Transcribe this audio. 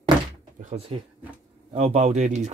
Because here, old Bo Diddley's.